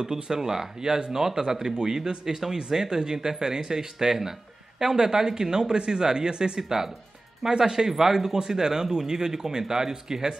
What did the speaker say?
Tudo Celular e as notas atribuídas estão isentas de interferência externa. É um detalhe que não precisaria ser citado, mas achei válido considerando o nível de comentários que recebeu.